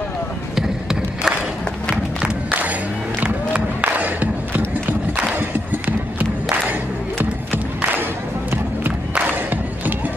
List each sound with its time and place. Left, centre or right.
0.6 s basketball bounce: centre
3.2 s crowd: right
5.4 s a sound: right
7.2 s crowd: right
9.3 s crowd: right